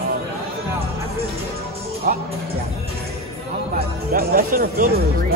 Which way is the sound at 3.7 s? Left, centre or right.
Right.